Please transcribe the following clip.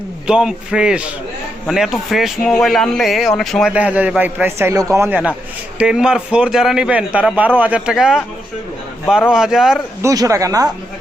একদম ফ্রেশ, মানে এত ফ্রেশ মোবাইল আনলে অনেক সময় দেখা যায় যে ভাই প্রাইস চাইলেও কমান যায় না। 10 Mark 4 যারা নেবেন তারা 12,000 টাকা, 12,200 টাকা না?